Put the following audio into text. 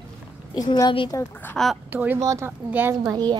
इसमें अभी तक थोड़ी बहुत गैस भरी है।